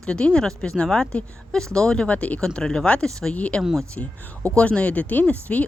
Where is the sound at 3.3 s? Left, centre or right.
Left.